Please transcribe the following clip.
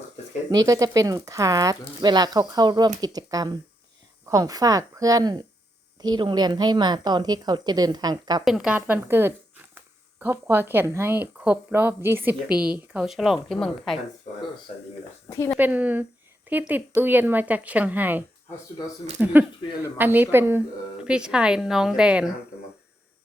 Das Geld? นี่ก็จะเป็น card เวลาเขาเข้าร่วมกิจกรรม ของฝากเพื่อนที่โรงเรียนให้มาตอนที่เขาจะเดินทางกลับ เป็นการ์ดวันเกิด ครอบครัวเขียนให้ครบรอบ 20 ปี เขาฉลองที่เมืองไทย Kannst du einfach da liegen lassen. ที่เป็นที่ติดตู้เย็นมาจากเชียงไฮ้ Hast du das im industriellen อันนี้เป็นพี่ชายน้องแดน Hand gemacht.